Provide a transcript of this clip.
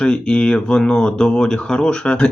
І воно доволі хороше.